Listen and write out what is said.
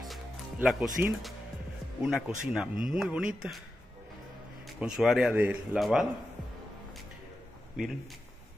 La cocina, una cocina muy bonita, con su área de lavado. Miren.